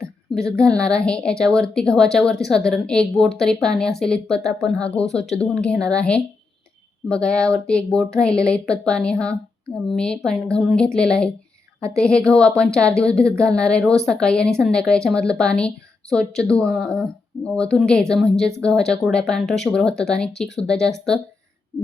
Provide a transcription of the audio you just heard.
भिजत घालणार आहे. याच्यावरती गव्हाच्या वरती साधारण एक बोट तरी पाणी असेल इतपत आपण हा गहू स्वच्छ धुवून घेणार आहे. बघा, यावरती एक बोट राहिलेला इतपत पाणी हा मी पण घालून घेतलेला आहे. आता हे गहू आपण 4 दिवस भिजत घालणार आहे. रोज सकाळी आणि संध्याकाळी याच्यामधलं पाणी स्वच्छ ओतून घ्यायचं, म्हणजेच गव्हाच्या कुरड्या पांढऱ्या शुभ्र होतात आणि चीकसुद्धा जास्त.